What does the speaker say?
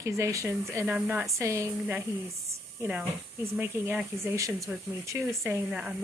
Accusations, and I'm not saying that he's, you know, he's making accusations with me too, saying that I'm